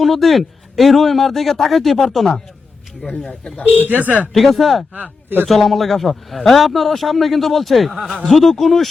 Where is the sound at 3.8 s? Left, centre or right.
Right.